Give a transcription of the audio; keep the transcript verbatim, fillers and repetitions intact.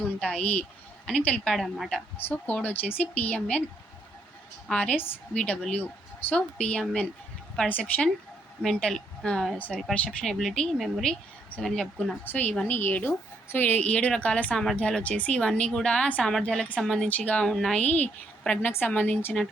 ఉంటాయి అని తెలిపాడు అనమాట. సో కోడ్ వచ్చేసి P M N R S V W. So P M N perception, mental, sorry, perception, ability, memory. So ఇవన్నీ చెప్పుకున్నాం. సో ఇవన్నీ ఏడు. సో ఏడు రకాల సామర్థ్యాలు వచ్చేసి ఇవన్నీ కూడా సామర్థ్యాలకు సంబంధించిగా ఉన్నాయి, ప్రజ్ఞకు సంబంధించినట్లు.